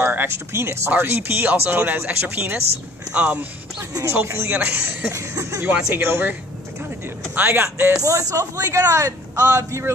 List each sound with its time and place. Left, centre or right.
0.0 s speech: right
5.1 s a man's voice: right
7.3 s speech: right
8.0 s a man's voice: right